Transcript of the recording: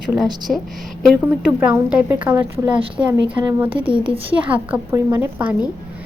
চলে আসছে। এরকম একটু ব্রাউন টাইপের কালার চলে আসলে আমি এখানের মধ্যে দিয়ে দিচ্ছি হাফ কাপ পরিমাণে পানি।